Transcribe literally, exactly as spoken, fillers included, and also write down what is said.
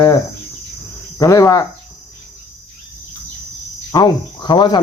อ ก็เลยว่า เอ้าเขาว่า